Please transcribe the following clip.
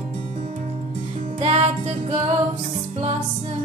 That the ghosts blossom.